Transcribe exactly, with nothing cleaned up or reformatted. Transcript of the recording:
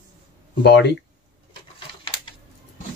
பாடி.